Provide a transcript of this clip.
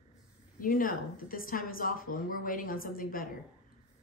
You know that this time is awful and we're waiting on something better.